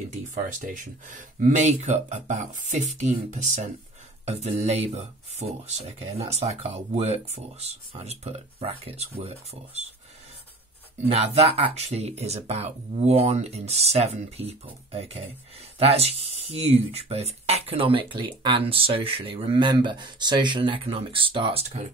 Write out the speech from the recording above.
And deforestation make up about 15% of the labour force, okay, and that's like our workforce. I'll just put brackets, workforce. Now that actually is about 1 in 7 people, okay? That's huge, both economically and socially. Remember, social and economics starts to kind of